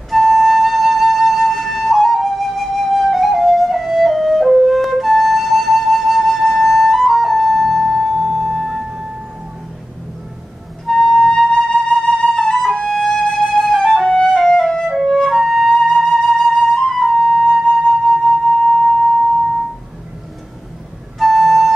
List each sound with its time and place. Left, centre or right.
0.1 s flute: centre
10.9 s flute: centre
15.0 s music: centre
15.3 s flute: centre
18.2 s music: centre
21.2 s flute: centre